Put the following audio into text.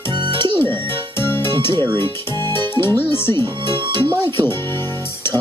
Tina, Derek, Lucy, Michael.